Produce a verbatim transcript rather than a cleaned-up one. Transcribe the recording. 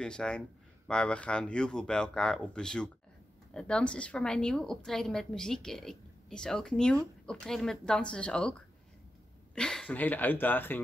In zijn, maar we gaan heel veel bij elkaar op bezoek. Dans is voor mij nieuw. Optreden met muziek is ook nieuw. Optreden met dansen dus ook. Het is een hele uitdaging.